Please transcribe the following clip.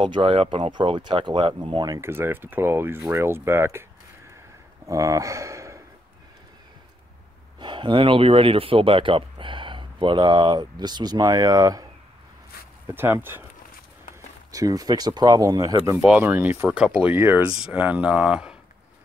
Dry up, and I'll probably tackle that in the morning because I have to put all these rails back. And then it'll be ready to fill back up. But this was my attempt to fix a problem that had been bothering me for a couple of years, and